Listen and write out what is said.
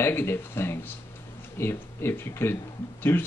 Negative things. If you could do